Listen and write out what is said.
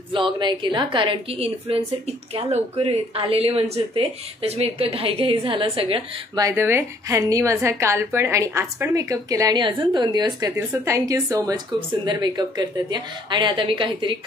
Vlog नाही केला, कारण की इन्फ्लुएन्सर इतक्या लवकर आलेले म्हणजे ते त्याच्यामुळे इतकं घाईघाई झालं सगळं. By the way, ह्यांनी माझा काल पण आणि आज पण मेकअप केला आणि अजून 2 दिवस करतील. So thank you so much, खूप सुंदर मेकअप करतात या. आणि आता मी काहीतरी.